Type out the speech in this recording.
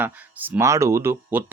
ಮಾಡುವುದು ಉತ್ತಮ.